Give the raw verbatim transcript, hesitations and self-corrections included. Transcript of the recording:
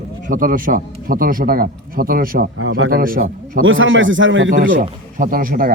সতেরোশো সতেরোশো টাকা, সতেরোশো, সতেরোশো, সতেরোশো, সতেরোশো টাকা।